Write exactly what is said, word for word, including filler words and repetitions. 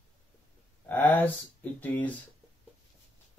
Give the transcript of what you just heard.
As it is.